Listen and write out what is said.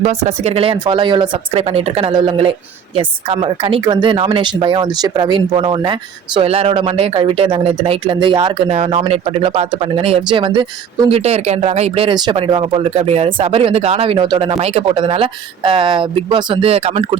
Pass ரசிகர்களே and follow YOLO subscribe பண்ணிட்டு இருக்க நல்ல உள்ளங்களே. எஸ், கனிக்கு வந்து நாமினேஷன் பயம் வந்துச்சு பிரவீன் போன உடனே. ஸோ எல்லாரோட மண்டையும் கழுவிட்டே இருந்தாங்க நேற்று நைட்லேருந்து, யாருக்கு நாமினேட் பண்ணுறீங்களோ பார்த்து பண்ணுங்கன்னு. எஃப்ஜே வந்து தூங்கிட்டே இருக்கேன்றாங்க, இப்படியே ரெஜிஸ்டர் பண்ணிடுவாங்க போல இருக்கு அப்படின்னாரு. சபரி வந்து கானா வினோத்தோட நான் மைக்கை போட்டதுனால பிக் பாஸ் வந்து கமெண்ட்.